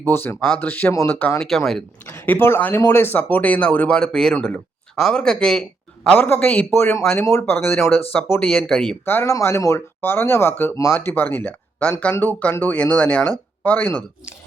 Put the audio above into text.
ബോസിനും ആ ദൃശ്യം ഒന്ന് കാണിക്കാമായിരുന്നു. ഇപ്പോൾ അനുമോളെ സപ്പോർട്ട് ചെയ്യുന്ന ഒരുപാട് പേരുണ്ടല്ലോ, അവർക്കൊക്കെ ഇപ്പോഴും അനുമോൾ പറഞ്ഞതിനോട് സപ്പോർട്ട് ചെയ്യാൻ കഴിയും. കാരണം അനുമോൾ പറഞ്ഞ വാക്ക് മാറ്റി പറഞ്ഞില്ല. താൻ കണ്ടു കണ്ടു എന്ന് തന്നെയാണ് പറയുന്നത്.